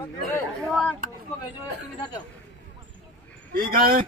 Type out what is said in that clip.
ठीक है।